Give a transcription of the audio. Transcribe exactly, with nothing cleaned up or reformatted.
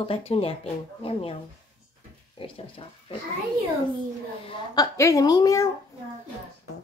Go back to napping. Meow meow. You're so soft. Hi, meow. Oh, there's a meow.